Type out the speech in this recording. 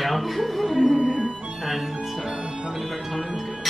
And having a great time living together.